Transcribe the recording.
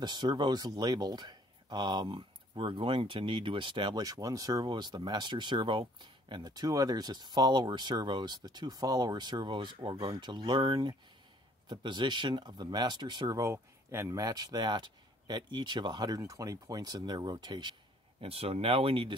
The servos labeled, we're going to need to establish one servo as the master servo and the two others as follower servos. The two follower servos are going to learn the position of the master servo and match that at each of 120 points in their rotation. And so now we need to